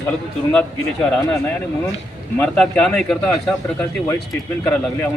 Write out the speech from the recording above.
झालं तर तुरुंगात गेल्याशिवाय राहणार नाही आणि म्हणून मरता क्या नाही करता अशा प्रकारचे वाईट स्टेटमेंट करायला लागले. आम्हाला.